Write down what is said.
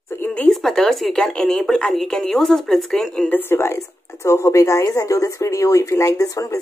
So in these methods you can enable and you can use a split screen in this device. So hope you guys enjoy this video. If you like this one, please